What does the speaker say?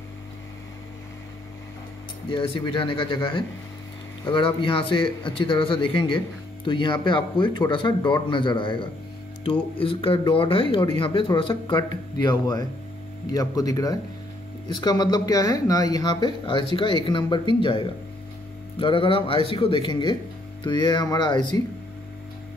ये आईसी बिठाने का जगह है। अगर आप यहाँ से अच्छी तरह से देखेंगे तो यहाँ पे आपको एक छोटा सा डॉट नज़र आएगा। तो इसका डॉट है और यहाँ पे थोड़ा सा कट दिया हुआ है, ये आपको दिख रहा है। इसका मतलब क्या है ना, यहाँ पे आईसी का 1 नंबर पिन जाएगा। और अगर हम आईसी को देखेंगे तो ये है हमारा आईसी।